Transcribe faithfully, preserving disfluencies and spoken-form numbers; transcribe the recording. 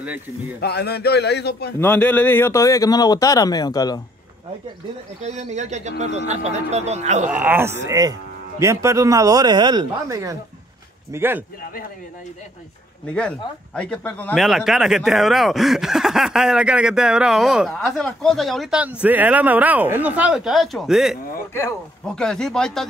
Ah, no vendió y la hizo, pues. No vendió y le dije yo todavía que no la botara, mi don Carlos. Hay que, dile, es que dice Miguel que hay que perdonar para ser perdonado. Ah, sí. Bien perdonador es él. Va, Miguel. Miguel. Miguel, hay que perdonar. Mira la cara que te ha bravo. Mira la cara que te ha bravo vos. Hace las cosas y ahorita. Sí, él anda bravo. Él no sabe qué ha hecho. Sí. ¿Por qué vos? Porque sí, ahí está.